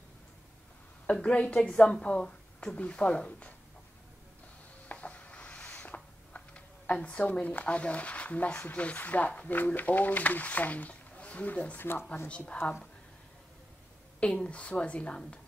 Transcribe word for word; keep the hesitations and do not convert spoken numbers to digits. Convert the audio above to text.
A great example to be followed. And so many other messages that they will all be sent through the Smart Partnership Hub in Swaziland.